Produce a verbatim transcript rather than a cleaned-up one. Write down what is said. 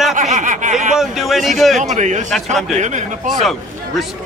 Nappy. It won't do any good. Comedy. This is comedy, That's what I'm doing. Isn't it, in the park? So, res-